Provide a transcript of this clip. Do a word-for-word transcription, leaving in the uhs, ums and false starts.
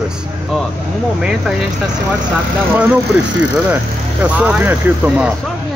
Ó, no momento a gente tá sem o WhatsApp da loja. Mas não precisa, né? É só vir aqui tomar. É só vir.